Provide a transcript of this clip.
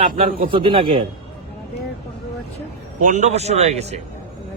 আপনার কতদিন আগের? আমাদের 15 বছর। 15 বছর হয়ে গেছে।